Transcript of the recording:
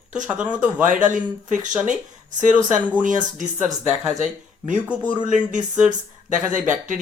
তো সাধারণত viral ইনফেকশনে সেরোস্যানগুনিয়াস discharge দেখা যায়, মিউকোপুরুলেন্ট ডিসচার্জ দেখা যায়।